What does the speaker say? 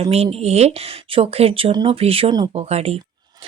Vitamin A চোখের জন্য ভীষণ উপকারী।